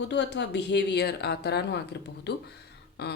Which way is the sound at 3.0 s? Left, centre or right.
Left.